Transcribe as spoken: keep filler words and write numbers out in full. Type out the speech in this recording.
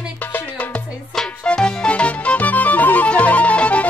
Yemek pişiriyorum sayın seyirciler. Bizi izlemede kalın.